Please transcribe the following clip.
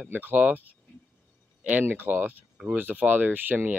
Mikloth, and Mikloth, who was the father of Shimei.